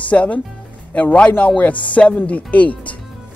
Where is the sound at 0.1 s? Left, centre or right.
Left.